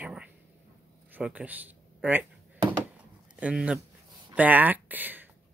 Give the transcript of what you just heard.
Camera. Focus. Right. In the back.